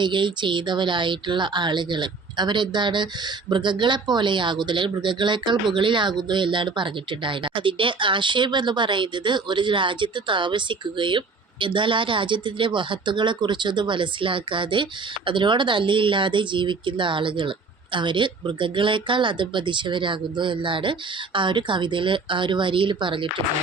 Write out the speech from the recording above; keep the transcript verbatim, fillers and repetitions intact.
ചെയ്യുന്നവരായിട്ടുള്ള ആളുകൾ അവരെന്താണ്? മൃഗങ്ങളെ പോലെയാകുന്നു, അല്ലെങ്കിൽ മൃഗങ്ങളെക്കാൾ മുകളിലാകുന്നു എന്നാണ് പറഞ്ഞിട്ടുണ്ടായിരുന്നത്. അതിന്റെ ആശയം എന്ന് പറയുന്നത് ഒരു രാജ്യത്ത് താമസിക്കുകയും എന്നാൽ ആ രാജ്യത്തിന്റെ മഹത്വങ്ങളെക്കുറിച്ചൊന്നും മനസ്സിലാക്കാതെ അതിനോട് നന്ദിയില്ലാതെ ജീവിക്കുന്ന ആളുകൾ അവർ മൃഗങ്ങളെക്കാൾ അധഃപതിച്ചവരാകുന്നു എന്നാണ് ആ ഒരു കവിതയിൽ, ആ ഒരു വരിയിൽ പറഞ്ഞിട്ടുണ്ടായിരുന്നത്.